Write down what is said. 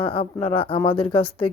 আপনারা আমাদের কাছ থেকে।